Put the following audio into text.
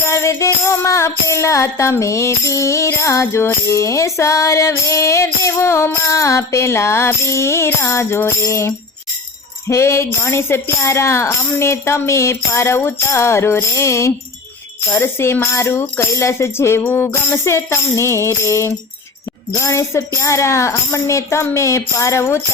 સર્વે દેવોમાં પેલા તમે બિરાજો રે, સર્વે દેવોમાં પેલા બિરાજો રે. હે ગણેશ પ્યારા, અમને તમે પાર ઉતારો રે. કરશે મારું કૈલાસ જેવું ગમશે તમને રે. ગણેશ પ્યારા, અમને તમે પાર.